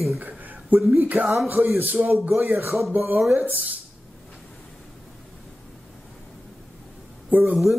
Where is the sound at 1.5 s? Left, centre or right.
Right.